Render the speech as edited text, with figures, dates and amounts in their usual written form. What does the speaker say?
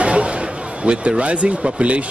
With the rising population